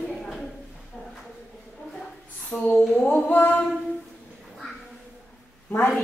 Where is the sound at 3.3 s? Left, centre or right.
Left.